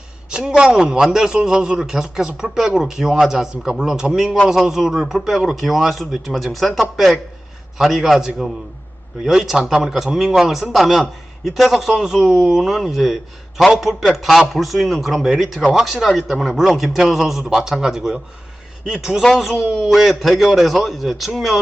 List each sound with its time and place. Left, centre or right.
0.3 s a man's voice: centre
19.2 s a man's voice: centre